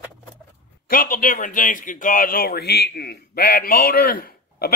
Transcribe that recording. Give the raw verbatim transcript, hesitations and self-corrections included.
Couple different things could cause overheating. Bad motor, a